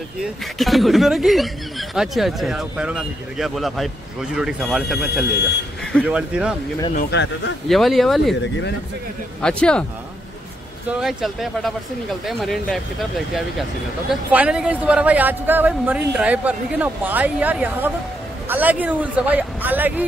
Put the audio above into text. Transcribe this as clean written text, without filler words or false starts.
क्या? अच्छा अच्छा, पैरों में गिर गया, बोला भाई रोजी रोटी संभाल कर मैं चल ले जा। ये वाली थी ना, ये मेरा नौकर आता था, ये वाली मैंने। अच्छा। चलो भाई चलते हैं फटाफट से, निकलते हैं मरीन ड्राइव की तरफ, देखते हैं अभी क्या सीन है। Okay finally guys दोबारा भाई आ चुका है भाई मरीन ड्राइव पर, ठीक है ना भाई। यार यहाँ का तो अलग ही रूल्स है भाई, अलग ही।